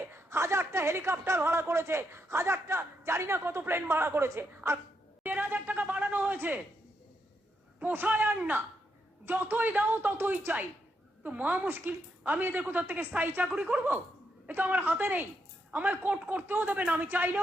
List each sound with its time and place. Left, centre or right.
0.1 s a woman's voice: right
5.2 s a sound: right
7.8 s speech: right